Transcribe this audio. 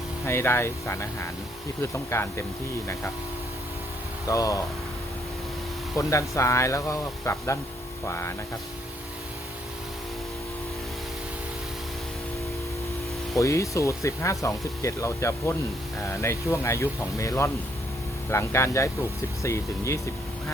ให้ได้สารอาหารที่พืชต้องการเต็มที่นะครับ ก็ พ่นด้านซ้ายแล้วก็กลับด้านขวานะครับ ปุ๋ยสูตร 15 2 17 เราจะพ่นในช่วงอายุของเมลอน หลังการย้ายปลูก 14 ถึง 25